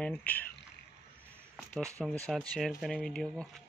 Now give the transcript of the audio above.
दोस्तों के साथ शेयर करें वीडियो को।